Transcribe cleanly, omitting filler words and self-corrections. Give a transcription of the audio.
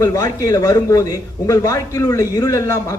உங்கள் வாழ்க்கையில வரும்போது உங்கள் வாழ்க்கையில் உள்ள இருளெல்லாம்.